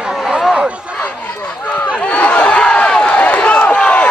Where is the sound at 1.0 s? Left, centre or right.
Left.